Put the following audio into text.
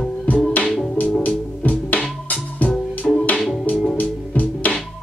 (no speech)